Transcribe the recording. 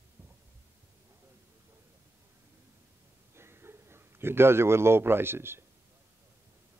It does it with low prices.